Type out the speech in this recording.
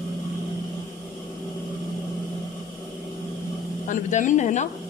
غنبدا من هنا.